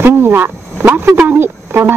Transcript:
次は松田に止ま。